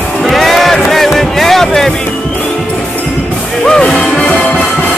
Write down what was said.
Yeah, Jalen, yeah, baby. Woo!